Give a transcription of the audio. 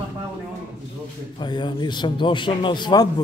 Pa ja nisam došao na svadbu.